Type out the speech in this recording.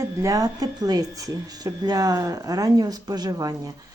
Для теплиці, щоб для раннього споживання.